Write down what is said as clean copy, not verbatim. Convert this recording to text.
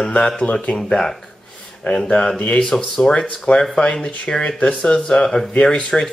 Not looking back. And the Ace of Swords clarifying the Chariot. This is a very